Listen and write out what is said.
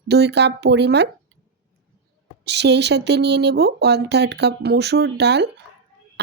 2 cup পরিমাণ। সেই সাথে নিয়ে নেব 1/3 কাপ মুসুর ডাল।